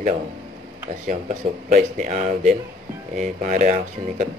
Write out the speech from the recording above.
Oh. Tapos yung pa-surprise ni Alden, eh, pang-reaction ni Kat.